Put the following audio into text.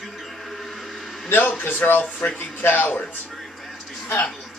No, because they're all freaking cowards.